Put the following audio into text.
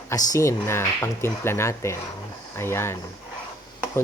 Asin na pangtimpla natin. Ayan.